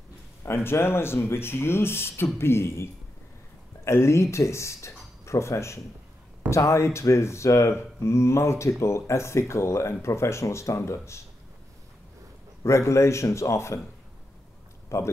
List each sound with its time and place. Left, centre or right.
0.7 s speech: left
12.6 s speech: left
14.9 s speech: left